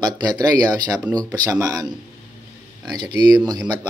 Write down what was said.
4 baterai ya bisa penuh bersamaan. Nah, jadi menghemat.